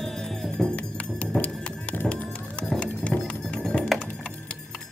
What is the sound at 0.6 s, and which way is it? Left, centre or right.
Music, centre.